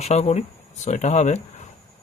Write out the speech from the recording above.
লসাগু করি। সো এটা হবে।